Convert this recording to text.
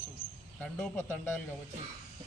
తండోపతండాలుగా వచ్చి.